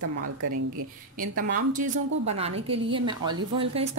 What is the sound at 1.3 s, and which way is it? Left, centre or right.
A woman's voice, right.